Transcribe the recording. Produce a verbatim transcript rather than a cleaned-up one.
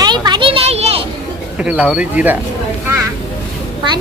नहीं, पानी नहीं है। लाहौरी जीरा। हाँ।